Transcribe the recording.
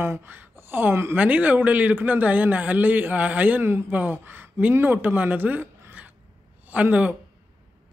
மனித உடலில் இருக்கின்ற அந்த அயன் மின்னோட்டமானது அந்த.